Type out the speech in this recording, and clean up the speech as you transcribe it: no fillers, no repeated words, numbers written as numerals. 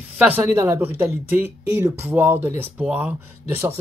Façonné dans la brutalité et le pouvoir de l'espoir de sortir.